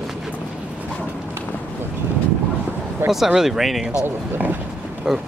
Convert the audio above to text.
Well, it's not really raining. It's All of them. Oh.